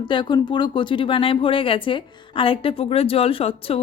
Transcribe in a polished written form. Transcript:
তো এখন পুরো কচুরি বানায় ভরে গেছে, আর একটা পুকুরের জল স্বচ্ছ।